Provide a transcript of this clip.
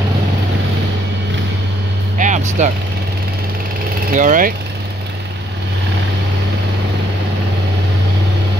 Yeah, I'm stuck. You all right?